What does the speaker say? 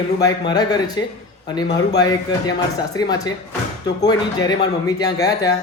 એમનું બાઇક મારા ઘરે છે અને મારું બાઇક ત્યાં મારા સાસરીમાં છે. તો કોઈ નહીં, જ્યારે મારા મમ્મી ત્યાં ગયા હતા.